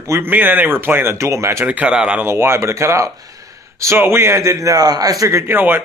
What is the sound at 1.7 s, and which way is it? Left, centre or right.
Speech, centre.